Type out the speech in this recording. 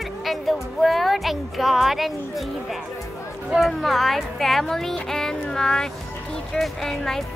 And the world and God and Jesus. For my family and my teachers and my